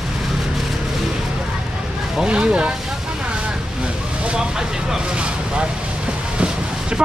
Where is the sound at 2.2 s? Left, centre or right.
Right.